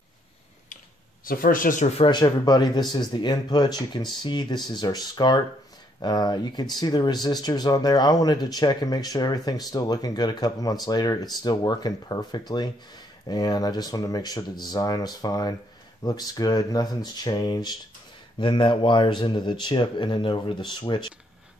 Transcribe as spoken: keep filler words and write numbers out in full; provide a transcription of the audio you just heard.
So first, just to refresh everybody, this is the input. You can see this is our SCART. Uh, you can see the resistors on there. I wanted to check and make sure everything's still looking good a couple months later. It's still working perfectly. And I just wanted to make sure the design was fine. Looks good. Nothing's changed. Then that wires into the chip and then over the switch.